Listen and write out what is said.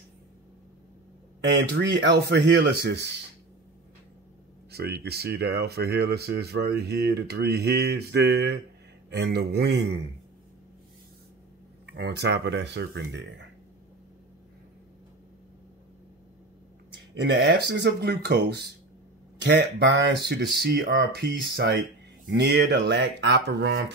And three alpha helices. So you can see the alpha helices right here, the three heads there, and the wing on top of that serpent there. In the absence of glucose, CAT binds to the CRP site near the lac operon.